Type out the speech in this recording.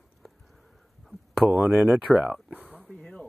Pulling in a trout. Bumpy Hill.